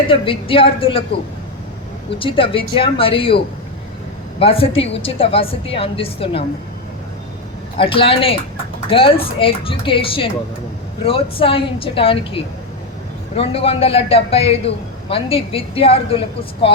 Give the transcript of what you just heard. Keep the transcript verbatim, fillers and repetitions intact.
పేద విద్యార్థులకు ఉచిత విద్య మరియు వసతి, ఉచిత వసతి అందిస్తున్నాము. అట్లానే గర్ల్స్ ఎడ్యుకేషన్ ప్రోత్సహించడానికి రెండు వందల డెబ్బై ఐదు మంది విద్యార్థులకు స్కాలర్.